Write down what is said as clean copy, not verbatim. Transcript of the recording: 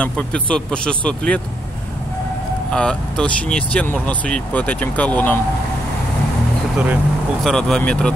По 500, по 600 лет. А толщине стен можно судить по вот этим колоннам, которые 1,5-2 метра.